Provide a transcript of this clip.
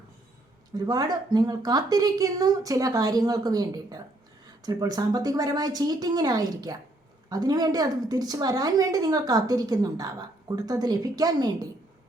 ഒരുപാട് നിങ്ങൾ കാത്തിരിക്കുന്നു ചില കാര്യങ്ങൾക്ക് വേണ്ടിയിട്ട്. ചിലപ്പോൾ സാമ്പത്തികപരമായ ചീറ്റിങ്ങിനായിരിക്കാം. അതിനുവേണ്ടി, അത് തിരിച്ചു വരാൻ വേണ്ടി നിങ്ങൾ കാത്തിരിക്കുന്നുണ്ടാവാം, കൊടുത്തത് ലഭിക്കാൻ വേണ്ടി.